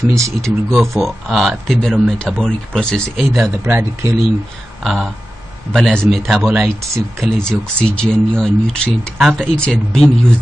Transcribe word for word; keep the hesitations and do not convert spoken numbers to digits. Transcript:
Means it will go for uh, several metabolic process, either the blood killing uh, various metabolites, carries oxygen or nutrient after it had been used.